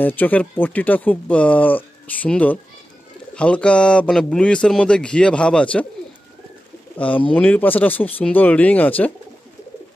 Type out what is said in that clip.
চোখের পট্টিটা খুব সুন্দর, হালকা মানে ব্লুইসের মধ্যে ঘিয়ে ভাব আছে। মনির পাশেটা খুব সুন্দর রিং আছে।